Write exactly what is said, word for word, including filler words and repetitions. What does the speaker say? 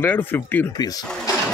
Hundred fifty rupees.